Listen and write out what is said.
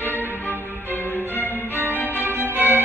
(no speech)